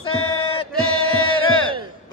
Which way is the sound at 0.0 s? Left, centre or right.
Centre.